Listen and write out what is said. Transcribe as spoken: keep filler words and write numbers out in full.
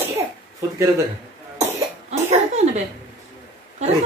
Foti kareta ka? Ana kareta na be? Kareta.